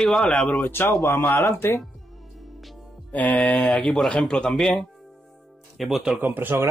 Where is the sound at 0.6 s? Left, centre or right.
Left.